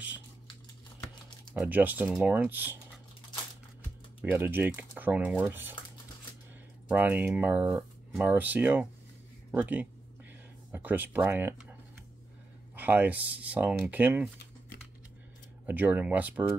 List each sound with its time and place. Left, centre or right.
1.5 s speech: centre
4.2 s speech: centre
6.9 s speech: centre
12.7 s speech: centre
15.6 s speech: centre